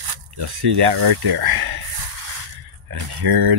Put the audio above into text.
You'll see that right there. And here